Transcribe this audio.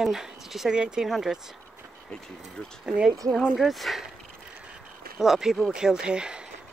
Did you say the 1800s? 1800s. In the 1800s, a lot of people were killed here.